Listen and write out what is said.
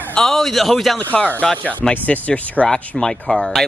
Oh, the hose down the car. Gotcha. My sister scratched my car. I